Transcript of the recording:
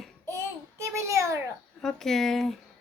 Biliyorum. Okay.